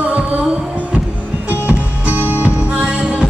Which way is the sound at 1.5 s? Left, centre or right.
Right.